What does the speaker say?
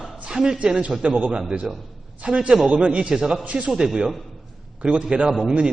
3일째는 절대 먹으면 안 되죠. 3일째 먹으면 이 제사가 취소되고요. 그리고 게다가 먹는